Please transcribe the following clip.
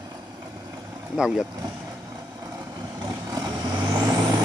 Now you.